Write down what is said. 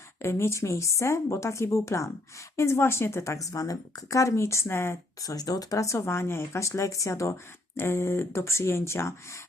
mieć miejsce, bo taki był plan. Więc właśnie te tak zwane karmiczne, coś do odpracowania, jakaś lekcja do przyjęcia.